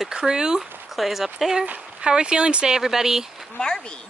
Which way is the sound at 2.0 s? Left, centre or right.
Right.